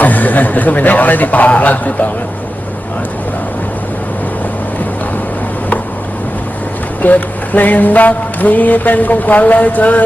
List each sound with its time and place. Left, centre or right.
0.0 s mantra: left
7.0 s mantra: left